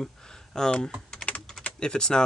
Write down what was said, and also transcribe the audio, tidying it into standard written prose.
If it's not